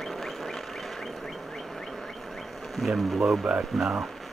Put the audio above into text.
Getting blowback now.